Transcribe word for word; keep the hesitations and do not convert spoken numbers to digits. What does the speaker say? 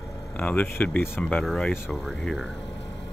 Now this should be some better ice over here.